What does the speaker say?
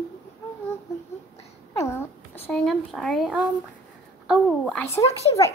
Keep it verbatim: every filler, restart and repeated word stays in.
I won't sing, I'm sorry. Um, oh, I should actually write.